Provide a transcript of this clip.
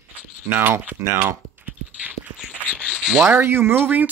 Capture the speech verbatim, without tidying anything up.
No, no. Why are you moving?